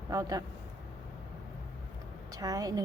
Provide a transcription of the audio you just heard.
เราจะ ใช้